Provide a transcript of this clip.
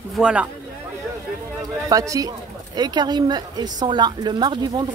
Voilà. Fatih et Karim, ils sont là le mardi, vendredi.